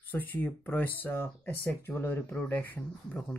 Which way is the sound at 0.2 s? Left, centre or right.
Left.